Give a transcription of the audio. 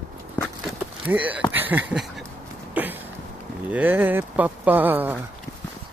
Е, папа.